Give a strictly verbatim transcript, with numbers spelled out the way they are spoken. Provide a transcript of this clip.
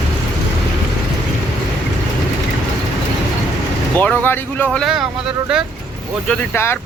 বড় গাড়িগুলো হলে আমাদের রোডে ওর যদি টায়ার।